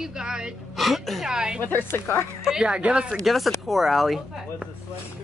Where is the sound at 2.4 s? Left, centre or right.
Centre.